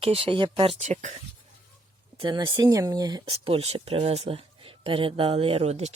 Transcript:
Який ще є перчик. Це насіння мені з Польщі привезли, передали родичі.